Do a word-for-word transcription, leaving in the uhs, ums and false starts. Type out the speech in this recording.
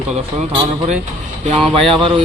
দশ পর্যন্ত থাকানোর পরে তো আমার ভাই আবার ওই।